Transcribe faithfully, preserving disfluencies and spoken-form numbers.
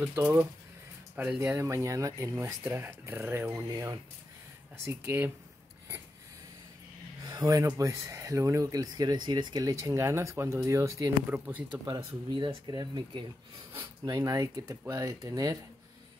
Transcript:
Todo para el día de mañana en nuestra reunión. Así que, bueno, pues lo único que les quiero decir es que le echen ganas. Cuando Dios tiene un propósito para sus vidas, créanme que no hay nadie que te pueda detener.